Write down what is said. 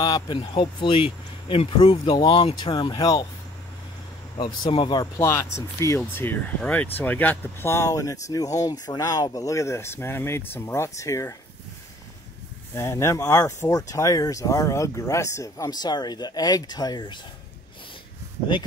And hopefully improve the long-term health of some of our plots and fields here. All right, so I got the plow in its new home for now, but look at this, man. I made some ruts here. And them R4 tires are aggressive. I'm sorry, the ag tires. I think